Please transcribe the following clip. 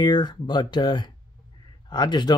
Here, but I just don't.